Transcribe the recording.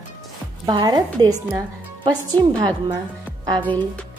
ભારત દેશના પશ્ચિમ ભાગમાં આવેલ.